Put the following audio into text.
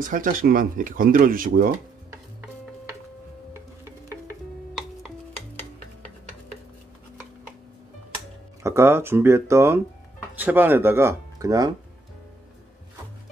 살짝씩만 이렇게 건드려 주시고요. 아까 준비했던 채반에다가 그냥.